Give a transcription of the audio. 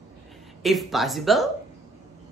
If possible.